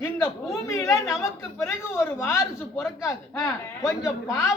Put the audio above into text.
இந்த பூமியில நமக்கு பிறகு ஒரு வாரிசு பிறக்காது. கொஞ்சம் பாவம்.